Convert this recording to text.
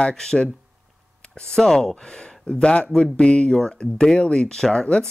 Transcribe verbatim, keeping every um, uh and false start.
Action. So that would be your daily chart. Let's